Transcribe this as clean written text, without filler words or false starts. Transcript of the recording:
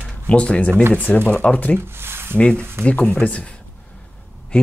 Mostly in the middle cerebral artery, made decompressive.